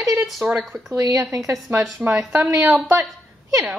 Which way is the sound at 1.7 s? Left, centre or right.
Right.